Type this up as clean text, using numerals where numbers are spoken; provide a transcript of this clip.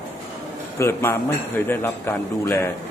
เกิดมาไม่เคยได้รับการดูแล